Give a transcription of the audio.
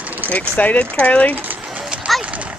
You excited, Carly?